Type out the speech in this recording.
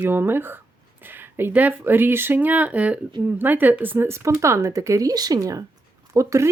Знайомих. Йде рішення, знаєте, спонтанне таке рішення. От.